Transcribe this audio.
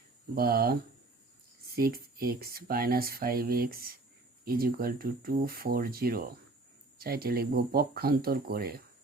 বা 6x minus 5x is equal to 240। চারটে লিখবো পক্ষান্তর করে।